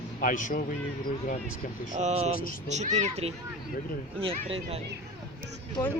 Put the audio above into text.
А еще вы игру играли с кем-то еще? С 86-й? 4-3. Выиграли? Нет, проиграли. Можна.